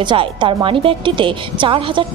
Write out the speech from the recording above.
যায়। তার মানিব্যাগটিতে 4000।